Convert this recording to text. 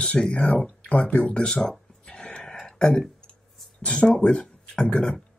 See how I build this up. And to start with, I'm going to